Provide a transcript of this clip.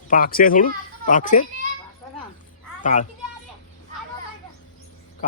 પાકશે થોડું, પાકશે તાળ.